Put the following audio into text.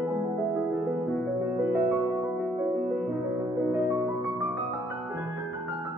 (no speech)